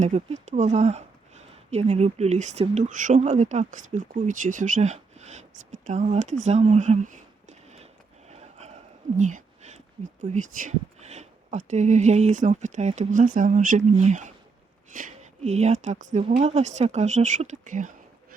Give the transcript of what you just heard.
Не випитувала, я не люблю лізти в душу, але так, спілкуючись, вже спитала: "А ти замужем?" "Ні", відповідь. А ти, я її знову питаю: "Ти була замужем?" "Ні". І я так здивувалася, каже: "Що таке?"